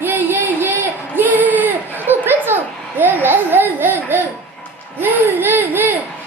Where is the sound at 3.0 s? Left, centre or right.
Right.